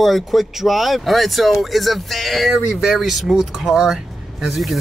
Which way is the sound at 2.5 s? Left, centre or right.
Centre.